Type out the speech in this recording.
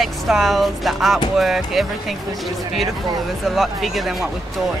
Textiles, the artwork, everything was just beautiful. It was a lot bigger than what we thought.